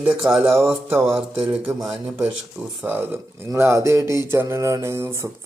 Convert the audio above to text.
കാലാവസ്ഥ വാർത്തയിലേക്ക് മാന്യ പ്രേക്ഷകർക്ക് സ്വാഗതം. നിങ്ങൾ ആദ്യമായിട്ട് ഈ ചാനലാണെങ്കിൽ.